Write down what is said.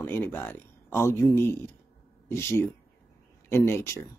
Anybody. All you need is you and nature.